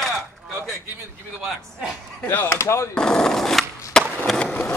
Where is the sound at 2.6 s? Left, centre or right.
Left.